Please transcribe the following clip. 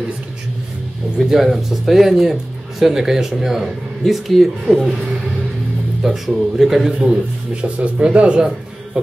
Дискич. В идеальном состоянии. Цены, конечно, у меня низкие. Ну, так что рекомендую. У меня сейчас распродажа.